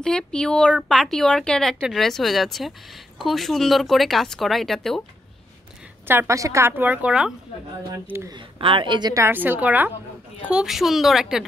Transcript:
Pure party ওয়ার্কের একটা dress হয়ে যাচ্ছে, খুব সুন্দর করে কাজ করা, এটাতেও চারপাশে কাট ওয়ার্ক করা, আর এই যে টার্সেল করা, খুব সুন্দর একটা।